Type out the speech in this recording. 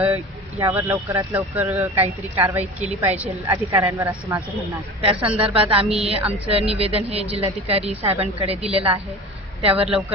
यावर लवकरात लवकर काहीतरी कारवाई केली पाहिजे अधिकाऱ्यांवर, असं माझं म्हणणं आहे. त्या संदर्भात आम्ही आमचं निवेदन हे जिल्हाधिकारी साहेबांकडे दिलेलं आहे. त्यावर लवकर.